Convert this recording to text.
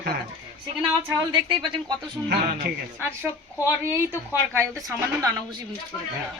সেখানে আমার ছাগল দেখতেই পাচ্ছেন কত সুন্দর। আর সব খড়, এই তো খড় খায়, ওদের সামান্য দানা ভুসি মিক্স করে দেয়।